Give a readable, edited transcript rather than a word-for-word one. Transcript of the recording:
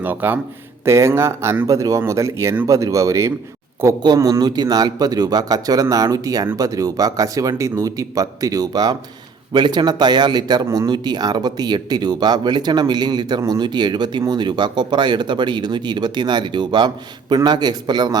നോക്കാം. തേങ്ങ 50 രൂപ മുതൽ 80 രൂപ വരെയും, കൊക്കോ 340 രൂപ, കച്ചോലം 450 രൂപ, കശുവണ്ടി 110 രൂപ, വെളിച്ചെണ്ണ തയ്യാർ ലിറ്റർ 368 രൂപ, വെളിച്ചെണ്ണ മില്ലിംഗ് ലിറ്റർ 373 രൂപ, കൊപ്ര എടുത്തപടി 224 രൂപ, പിണ്ണാക്ക് എക്സ്പെല്ലർ.